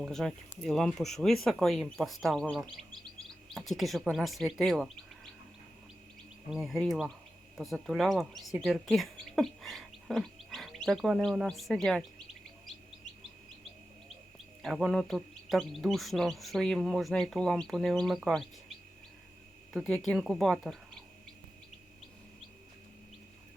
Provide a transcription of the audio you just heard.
Лежать. І лампу ж високо їм поставила. Тільки щоб вона світила, не гріла, позатуляла всі дірки. Так вони у нас сидять. А воно тут так душно, що їм можна і ту лампу не вмикати. Тут як інкубатор.